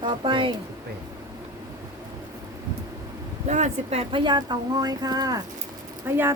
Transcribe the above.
ต่อไป 18 รหัส18พญาเต่างอยค่ะพญา